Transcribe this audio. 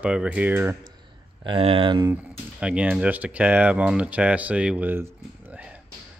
Over here, and again, just a cab on the chassis with